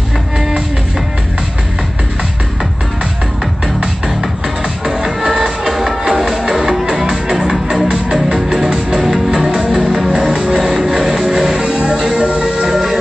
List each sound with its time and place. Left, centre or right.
3.6 s music: centre; by 12.7 s right